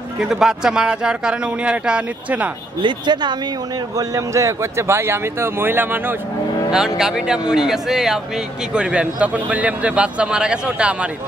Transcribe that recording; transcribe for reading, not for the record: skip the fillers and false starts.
কিন্তু বাচ্চা মারা যাওয়ার কারণে উনি আর এটা নিচ্ছে না। নিচ্ছে না। আমি উনি বললাম যে করছে ভাই আমি তো মহিলা মানুষ, এখন গাভীটা মরে গেছে, আপনি কি করবেন? তখন বললাম যে বাচ্চা মারা গেছে ওটা আমারই।